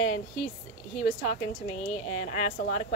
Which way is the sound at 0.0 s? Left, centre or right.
Left.